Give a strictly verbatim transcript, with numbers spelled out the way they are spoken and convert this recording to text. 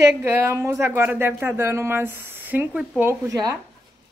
Chegamos, agora deve estar dando umas cinco e pouco já.